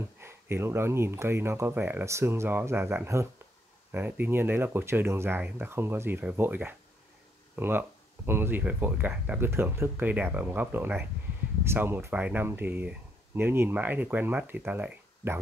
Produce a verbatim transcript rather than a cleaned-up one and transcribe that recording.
Thì lúc đó nhìn cây nó có vẻ là sương gió già dặn hơn. Đấy, tuy nhiên đấy là cuộc chơi đường dài, chúng ta không có gì phải vội cả, đúng không? Không có gì phải vội cả, ta cứ thưởng thức cây đẹp ở một góc độ này. Sau một vài năm thì nếu nhìn mãi thì quen mắt thì ta lại đảo.